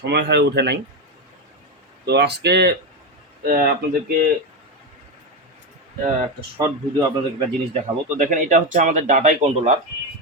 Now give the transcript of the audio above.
সময় হয়ে ওঠে নাই। তো আজকে আপনাদেরকে একটা শর্ট ভিডিও আপনাদেরকে একটা জিনিস দেখাবো। তো দেখেন, এটা হচ্ছে আমাদের ডাটাই কন্ট্রোলার।